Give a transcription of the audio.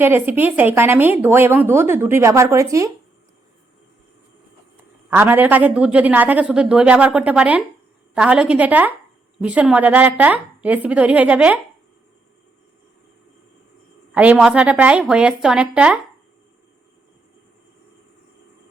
Recipe, সেই কারণে আমি দই এবং দুধ দুটোই ব্যবহার করেছি। আপনাদের কাছে দুধ যদি না থাকে শুধু দই ব্যবহার করতে পারেন, তাহলেও কিন্তু এটা ভীষণ মজাদার একটা রেসিপি তৈরি হয়ে যাবে। আর এই মশলাটা প্রায় হয়ে এসছে অনেকটা।